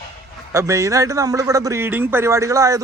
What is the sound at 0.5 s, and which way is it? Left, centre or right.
A man's voice, centre.